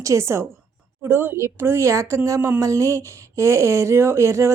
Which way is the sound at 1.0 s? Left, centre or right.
Right.